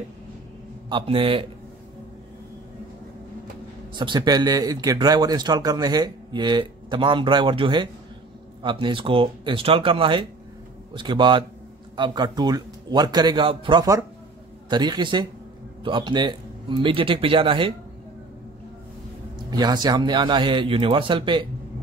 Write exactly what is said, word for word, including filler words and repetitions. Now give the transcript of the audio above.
आपने सबसे पहले इनके ड्राइवर इंस्टॉल करने हैं। ये तमाम ड्राइवर जो है आपने इसको इंस्टॉल करना है। उसके बाद आपका टूल वर्क करेगा प्रॉपर तरीके से। तो अपने मीडियाटेक पे जाना है, यहाँ से हमने आना है यूनिवर्सल पे।